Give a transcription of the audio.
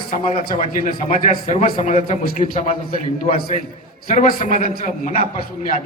समाजाच्या वतीनं, समाजात सर्व समाजाचा, मुस्लिम समाज असेल, हिंदू असेल, सर्व समाजांचं मनापासून मी.